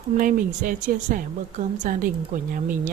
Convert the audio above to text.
Hôm nay mình sẽ chia sẻ bữa cơm gia đình của nhà mình nhé.